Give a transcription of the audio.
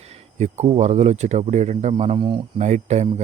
ఎక్కువ వరదలు వచ్చేటప్పుడు ఏంటంటే మనము నైట్ టైం.